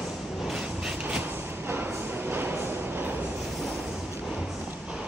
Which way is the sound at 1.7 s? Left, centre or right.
Right.